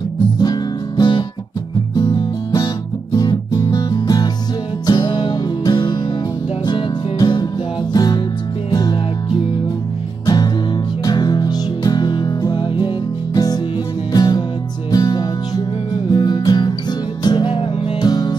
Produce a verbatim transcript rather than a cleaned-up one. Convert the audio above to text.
So tell me, how does it feel that you to be like you? I think you should be quiet, 'cause it never tell the truth. So tell me.